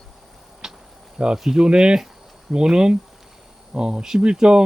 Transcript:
자, 기존에 요거는 11.